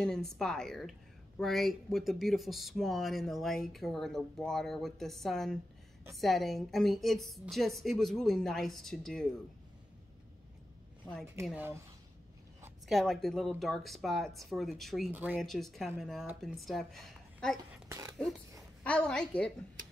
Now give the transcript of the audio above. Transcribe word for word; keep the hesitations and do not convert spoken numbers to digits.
Inspired, right? With the beautiful swan in the lake or in the water with the sun setting. I mean, it's just, it was really nice to do. Like, you know, it's got like the little dark spots for the tree branches coming up and stuff. I, oops, I like it.